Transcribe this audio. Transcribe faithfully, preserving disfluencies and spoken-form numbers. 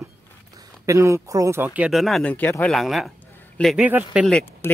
เป็นโครงสองเกียร์เดินหน้าหนึ่งเกียร์ถอยหลังนะ เหล็กนี่ก็เป็นเหล็ก